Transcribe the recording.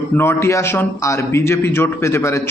9টি আসন আর বিজেপি জোট পেতে পারে।